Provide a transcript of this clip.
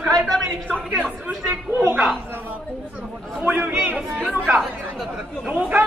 変えるために既得権を潰していく候補か、そういう議員を作るのか、どう考